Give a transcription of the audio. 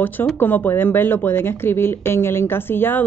8. Como pueden ver, lo pueden escribir en el encasillado.